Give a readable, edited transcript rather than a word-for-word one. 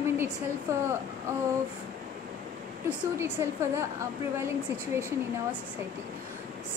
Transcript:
Itself to suit itself for the prevailing situation in our society.